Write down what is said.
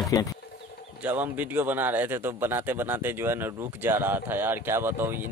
जब हम वीडियो बना रहे थे तो बनाते बनाते जो है ना रुक जा रहा था यार, क्या बताऊँ।